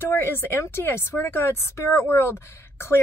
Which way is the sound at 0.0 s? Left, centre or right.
Left.